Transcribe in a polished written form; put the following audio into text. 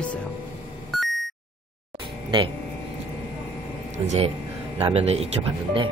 했어요. 네, 이제 라면을 익혀봤는데.